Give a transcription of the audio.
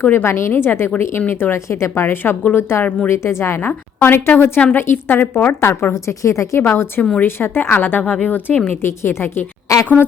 করে বানিয়ে নিই যাতে করে এমনিতে ওরা খেতে পারে। সবগুলো তো আর মুড়িতে যায় না। অনেকটা হচ্ছে আমরা ইফতারের পর তারপর হচ্ছে খেয়ে থাকি, বা হচ্ছে মুড়ির সাথে আলাদাভাবে হচ্ছে এমনিতেই খেয়ে থাকি। এখন।